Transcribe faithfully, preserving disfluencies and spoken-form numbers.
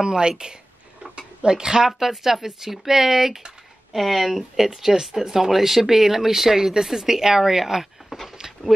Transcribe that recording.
Like, like half that stuff is too big, and it's just, that's not what it should be. And let me show you, this is the area.